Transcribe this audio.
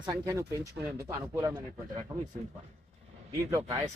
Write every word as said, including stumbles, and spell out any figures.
సంఖ్యను పెంచుకునేందుకు అనుకూలమైనటువంటి రకం ఈ సీడ్ వన్. దీంట్లో కాయ.